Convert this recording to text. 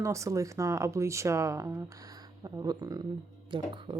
Наносила їх на обличчя як.